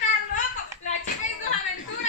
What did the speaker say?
Loco, la chica y sus aventuras.